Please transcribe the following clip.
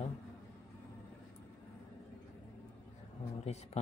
So,